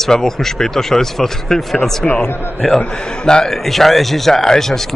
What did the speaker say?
2 Wochen später schaue ich es mir im Fernsehen an. Ja, nein, es ist eine äußerst.